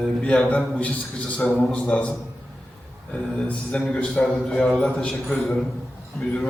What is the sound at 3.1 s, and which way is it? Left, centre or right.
A man's voice, centre.